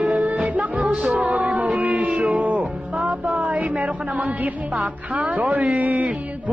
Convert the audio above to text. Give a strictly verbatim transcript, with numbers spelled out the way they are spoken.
Naku, Sorry, Mauricio. Bye-bye. Meron ka namang gift pack, ha? Sorry!